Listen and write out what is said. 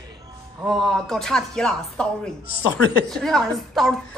哦，搞岔题了，sorry。 Sorry。这样 sorry。